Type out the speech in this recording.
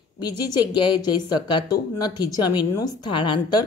બીજી જગ્યાએ જઈ શકાતું નથી, જમીનનું સ્થળાંતર.